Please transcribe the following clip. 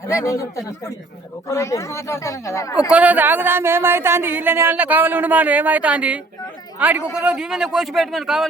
ఒక్కరోజు ఆగుదాం, ఏమైతుంది? ఇళ్ళని అందులో కావాలి ఉండమాను, ఏమైతుంది? వాటికి ఒక్కరోజు ఇవన్నీ కోసి పెట్టమని కావాలి.